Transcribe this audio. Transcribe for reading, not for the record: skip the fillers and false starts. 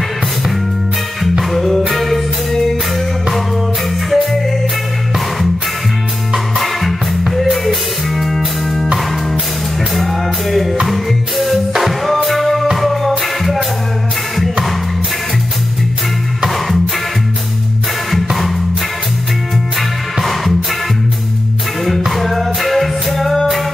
The next thing you want to say, hey, why can't we just talk about it? Without the sound.